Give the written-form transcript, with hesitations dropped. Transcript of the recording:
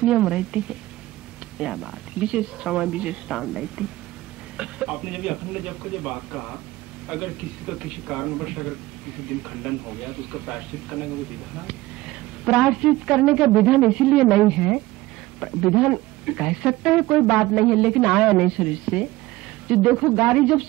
नियम रहते हैं। यह बात विशेष समय विशेष स्थान रहते हैं। आपने जब अखंड जप का जो बात कहा, अगर किसी का किसी कारणवश अगर किसी दिन खंडन हो गया तो उसका प्रायश्चित करने का कोई विधान है? प्रायश्चित करने का विधान इसीलिए नहीं है, विधान कह सकते हैं कोई बात नहीं है, लेकिन आया नहीं शरीर से। जो देखो गाड़ी जब।